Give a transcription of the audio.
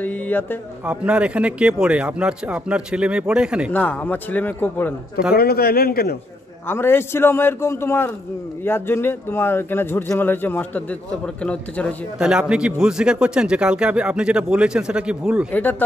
ইয়াতে। আপনার এখানে কে পড়ে? আপনার ছেলে মেয়ে পড়ে এখানে? না, আমার ছেলে মেয়ে কেউ পড়ে না। তো পড়ে না তো এলেন কেন? আমরা এসেছিলাম এরকম তোমার ইয়ার জন্যে, তোমার কেন ঝুট ঝামেলা হয়েছে মাস্টারদের, তারপর কেন অত্যাচার হয়েছে। তাহলে আপনি কি ভুল স্বীকার করছেন যে কালকে আপনি যেটা বলেছেন সেটা কি ভুল? এটা।